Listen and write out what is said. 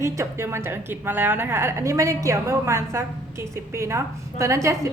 ที่จบเยอรมันจากอังกฤษมาแล้วนะคะ อันนี้ไม่ได้เกี่ยวเมื่อประมาณสักกี่สิบปีเนาะตอนนั้นเจส